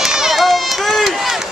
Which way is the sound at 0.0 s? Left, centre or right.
Centre.